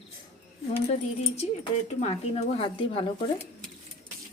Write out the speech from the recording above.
নুনটা দিয়ে দিয়েছি, এবার একটু মাখিয়ে নেবো হাত দিয়ে ভালো করে।